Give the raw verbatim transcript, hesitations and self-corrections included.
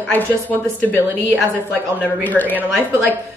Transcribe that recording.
I just want the stability as if like I'll never be hurt again in life. But like